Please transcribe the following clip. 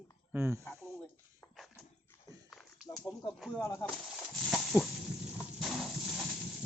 หักลงเลย แล้วผมก็เบื่อแล้วครับ